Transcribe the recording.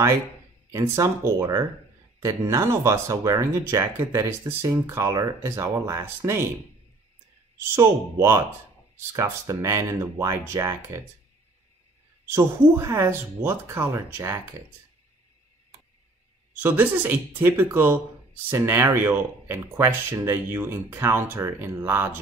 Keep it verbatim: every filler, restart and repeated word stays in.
In some order that none of us are wearing a jacket that is the same color as our last name. So what? Scoffs the man in the white jacket. So who has what color jacket? So this is a typical scenario and question that you encounter in logic.